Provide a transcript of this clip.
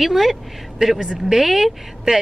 Greenlit, that it was made, that